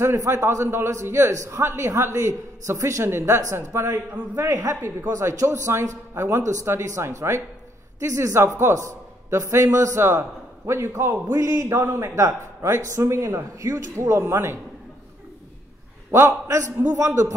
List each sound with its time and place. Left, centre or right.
0.0 s a man's voice: right
1.8 s a woman's voice: right
5.1 s a man's voice: right
16.1 s a woman's voice: right